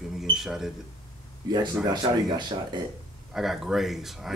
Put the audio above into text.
Feel me? Getting shot at. You actually got shot or you got shot at? I got grazed. I